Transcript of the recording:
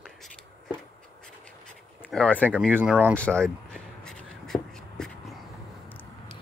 Oh, I think I'm using the wrong side.